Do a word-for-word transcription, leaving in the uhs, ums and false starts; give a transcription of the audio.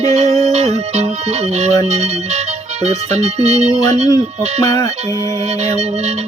เด้อหัวควร เปิดสำนวนออกมาแอว